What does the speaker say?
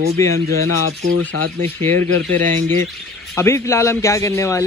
वो भी हम जो है ना आपको साथ में शेयर करते रहेंगे। अभी फ़िलहाल हम क्या करने वाले।